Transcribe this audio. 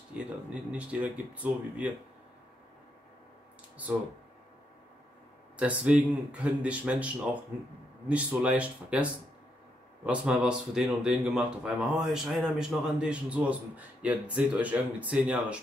Jeder, nicht jeder gibt so wie wir. So. Deswegen können dich Menschen auch nicht so leicht vergessen. Du hast mal was für den und den gemacht, auf einmal, oh, ich erinnere mich noch an dich und sowas. Und ihr seht euch irgendwie 10 Jahre